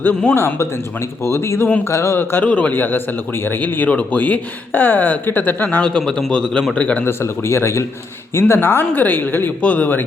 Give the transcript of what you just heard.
3:55 மணிக்கு போகுது. இதுவும் கரூர் வழியாக செல்லக்கூடிய ரயில். ஈரோடு போய் கிட்டத்தட்ட 459 கிலோமீட்டர் கடந்து செல்லக்கூடிய ரயில். இந்த 4 ரயில்கள் இப்போது வரைக்கும்.